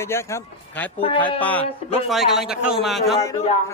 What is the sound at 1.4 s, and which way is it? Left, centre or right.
Speech, centre.